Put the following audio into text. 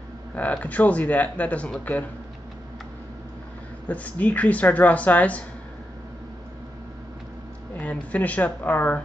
Control Z that. That doesn't look good. Let's decrease our draw size and finish up our